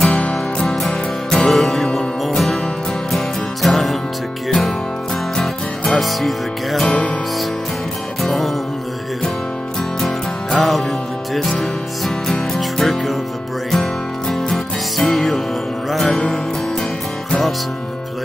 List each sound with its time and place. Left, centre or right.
0.2 s music: centre
6.9 s music: centre
8.2 s music: centre
9.8 s music: centre